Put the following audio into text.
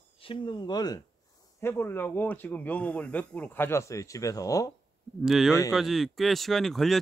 심는 걸 해보려고 지금 묘목을 몇 그루 가져왔어요, 집에서. 네, 여기까지 꽤 시간이 걸렸.